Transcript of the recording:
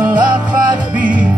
Life I'd be.